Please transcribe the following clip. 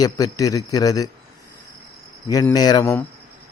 பெற்றிருக்கிறது. எந்நேரமும்.